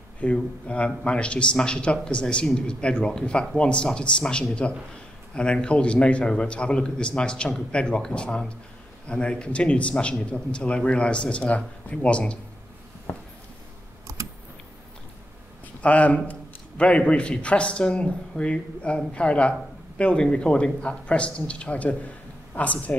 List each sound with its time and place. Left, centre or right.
0.2 s a man's voice: centre
14.1 s typing: right
15.8 s speech: left